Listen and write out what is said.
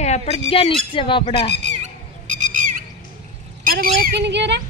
पड़ गया नीचे बापड़ा। अरे वो एक किन गया रे?